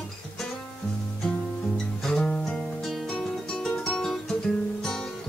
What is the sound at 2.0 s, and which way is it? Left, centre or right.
Music, centre.